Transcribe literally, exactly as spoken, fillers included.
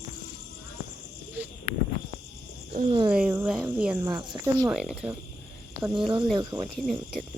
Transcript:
ก็เลยแวะเวียนมาสักหน่อยนะครับ ตอนนี้รถเร็วคือวันที่หนึ่งเจ็ด